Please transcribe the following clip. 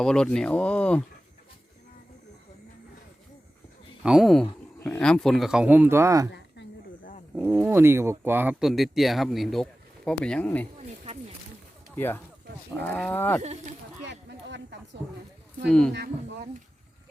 วรสเนี่ยโอ้ เอา น้ำฝนกับเขาห่มตัว โอ้นี่ก็บอกกว่าครับต้นเตี้ยๆครับนี่ดกเพราะเป็นหยังนี่ นี่พันหยัง เตี้ยปาด เพียดมันอ่อนตำส่งนะหน่วยงามมันอ่อน